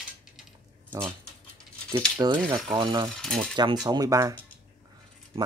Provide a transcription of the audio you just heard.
Rồi, tiếp tới là con 163. Mã.